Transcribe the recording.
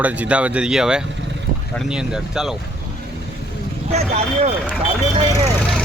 આપણે સીધા જઈએ હવે રણની અંદર. ચાલો.